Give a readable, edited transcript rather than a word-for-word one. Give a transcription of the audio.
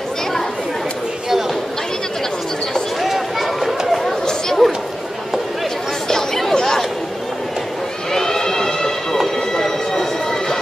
やだ。